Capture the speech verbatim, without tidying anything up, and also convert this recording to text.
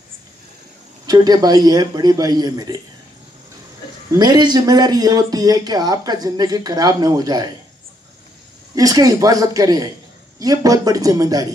छोटे भाई है, बड़े भाई है मेरे। मेरी जिम्मेदारी ये होती है कि आपका जिंदगी खराब न हो जाए, इसकी हिफाजत करें, ये बहुत बड़ी जिम्मेदारी।